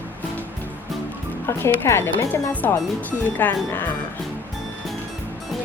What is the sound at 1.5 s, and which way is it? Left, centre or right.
Speech, left.